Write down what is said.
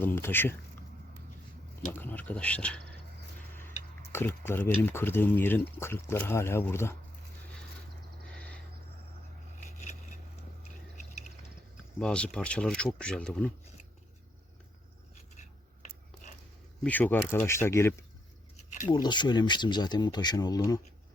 Bu taşı. Bakın arkadaşlar. Kırıkları, benim kırdığım yerin kırıkları hala burada. Bazı parçaları çok güzeldi bunun. Birçok arkadaş da gelip burada söylemiştim zaten bu taşın olduğunu.